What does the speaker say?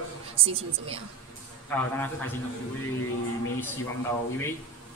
心情怎么样？啊，当然是开心了，因为没希望到，因为。